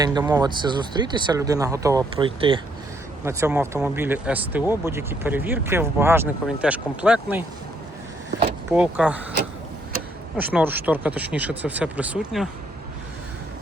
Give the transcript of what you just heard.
Домовитися зустрітися, людина готова пройти на цьому автомобілі СТО, будь-які перевірки. В багажнику він теж комплектний. Полка, ну, шторка, точніше, це все присутньо.